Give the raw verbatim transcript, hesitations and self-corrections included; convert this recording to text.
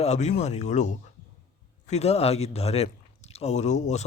ಅಭಿಮಾನಿಗಳು ಫಿದಾ ಆಗಿದ್ದಾರೆ. ಅವರು ಹೊಸ.